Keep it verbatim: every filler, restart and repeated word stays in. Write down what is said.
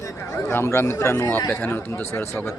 राम राम मित्रांनो, आपल्या चॅनलवर तुमचं सर स्वागत.